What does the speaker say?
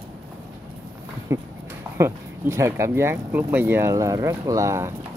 Giờ cảm giác lúc bây giờ là rất là.